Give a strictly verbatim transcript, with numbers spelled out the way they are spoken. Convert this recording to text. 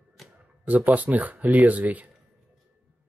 запасных лезвий.